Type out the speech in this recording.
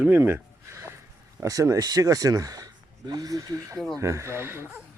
Bilmiyorum ya. Asena eşek Asena. Benim de çocuklar oldu abi.